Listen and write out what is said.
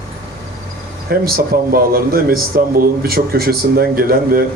Hem Sapan Bağları'nda hem İstanbul'un birçok köşesinden gelen ve